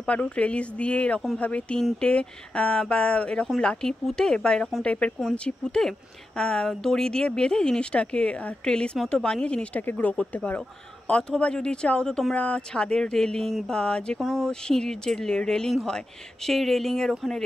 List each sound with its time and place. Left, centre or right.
0.0 s speech: left
9.8 s speech: left; by 15.7 s centre
16.4 s speech: centre